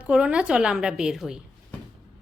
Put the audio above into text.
করো না, চলো আমরা বের হই।